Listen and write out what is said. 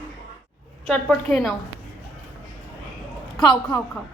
চটপট খেয়ে নাও, খাও খাও খাও।